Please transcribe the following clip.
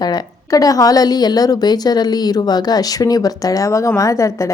ಈ ಕಡೆ ಹಾಲಲ್ಲಿ ಎಲ್ಲರೂ ಬೇಜಾರಲ್ಲಿ ಇರುವಾಗ ಅಶ್ವಿನಿ ಬರ್ತಾಳೆ. ಆವಾಗ ಮಾತಾಡ್ತಾಳೆ.